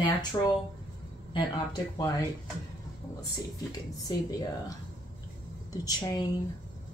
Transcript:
Natural and optic white. Let's see if you can see the chain.